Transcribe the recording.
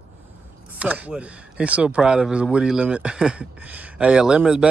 What's up with it? He's so proud of his Woody limit. Hey, a limit's better.